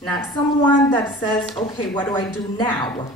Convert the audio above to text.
Not someone that says, okay, what do I do now?